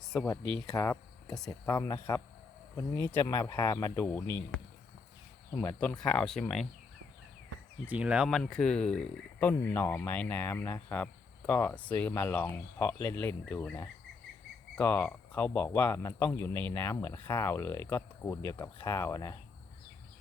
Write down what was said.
สวัสดีครับเกษตรต้อมนะครับ วันนี้จะมาพามาดูนี่ เหมือนต้นข้าวใช่ไหม จริงๆแล้วมันคือต้นหน่อไม้น้ำนะครับ ก็ซื้อมาลองเพาะเล่นๆดูนะ ก็เขาบอกว่ามันต้องอยู่ในน้ำเหมือนข้าวเลย ก็ตระกูลเดียวกับข้าวนะ